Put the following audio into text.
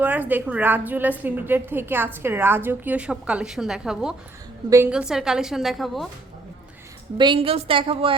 দেখুন, রাজ jewellers limited থেকে আজকে রাজকীয় সব কালেকশন দেখাবো, বেঙ্গলসের কালেকশন দেখাবো, বেঙ্গলস দেখাবো।